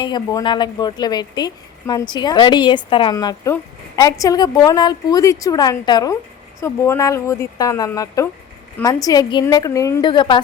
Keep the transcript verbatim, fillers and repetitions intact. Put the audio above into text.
ఇక బోనాలకు బొట్లు పెట్టి మంచిగా రెడీ చేస్తారు అన్నట్టు. యాక్చువల్గా బోనాలు పూదిచ్చుడు అంటారు. సో బోనాలు ఊదిస్తాను అన్నట్టు. మంచిగా గిన్నెకు నిండుగా.